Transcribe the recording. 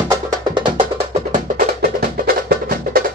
(no speech)